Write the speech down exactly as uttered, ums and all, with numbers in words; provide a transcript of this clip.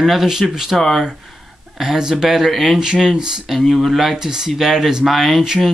Another superstar has a better entrance and you would like to see that as my entrance.